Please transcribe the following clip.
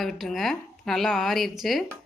விட்டுருங்க. நல்லா ஆறிடுச்சு.